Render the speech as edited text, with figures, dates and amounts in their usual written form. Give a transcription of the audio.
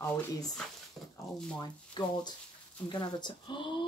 Oh, it is. Oh my God. I'm going to have a...